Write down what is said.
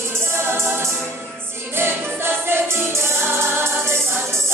Si me gusta Sevilla de madrugada.